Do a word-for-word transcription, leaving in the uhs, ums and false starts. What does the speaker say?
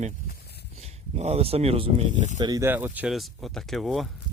Ну, але самі розумієте, як перейде от через отаке во.